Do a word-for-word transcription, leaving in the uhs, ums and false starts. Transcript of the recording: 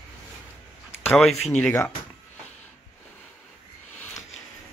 Travail fini les gars.